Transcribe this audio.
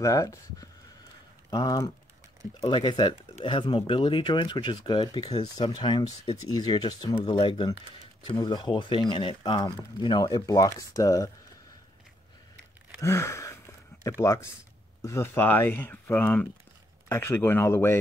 That. Like I said, it has mobility joints, which is good because sometimes it's easier just to move the leg than to move the whole thing, and it, you know, it blocks the thigh from actually going all the way.